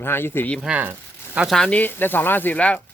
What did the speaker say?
5 20 25เอาชามนี้ได้250แล้ว